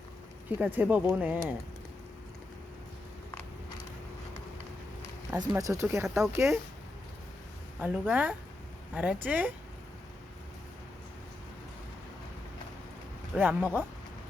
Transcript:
비가 제법 오네. 아줌마 저쪽에 갔다 올게. 알루가 알았지? 왜 안 먹어?